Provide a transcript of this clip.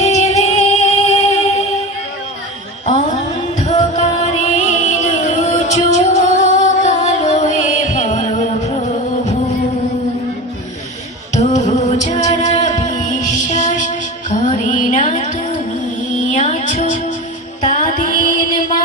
অন্ধকারে দু চোখ আলোয় ভরো প্রভু, তবু যারা বিশ্বাস করে না তুমি আছো তাদের।